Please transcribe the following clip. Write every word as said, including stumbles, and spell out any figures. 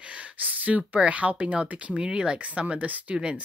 super helping out the community. Like some of the students.